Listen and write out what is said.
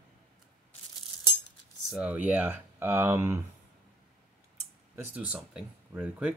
So yeah, let's do something really quick.